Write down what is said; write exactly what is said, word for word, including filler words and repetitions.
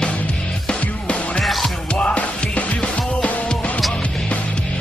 You won't ask me what I came here for.